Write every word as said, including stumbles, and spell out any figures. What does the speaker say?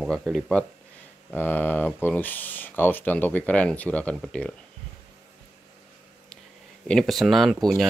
Kaki lipat, eh, bonus kaos dan topi keren Juragan Bedil. Ini pesanan punya.